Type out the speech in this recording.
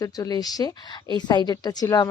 চলে এসেছে। এই সাইডেরটা ছিল।